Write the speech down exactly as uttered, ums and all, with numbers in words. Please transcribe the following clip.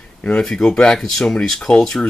You know, if you go back in some of these cultures,